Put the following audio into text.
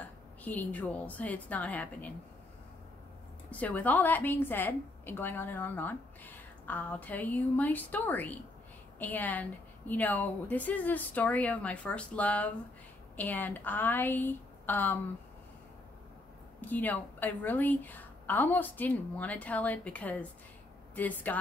heating tools. It's not happening. So with all that being said, and going on and on and on, I'll tell you my story. And, you know, this is the story of my first love, and I, you know, I almost didn't want to tell it because this guy